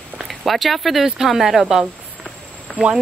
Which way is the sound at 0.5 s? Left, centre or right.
Centre.